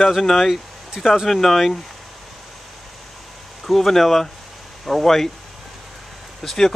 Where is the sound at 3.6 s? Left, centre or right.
Centre.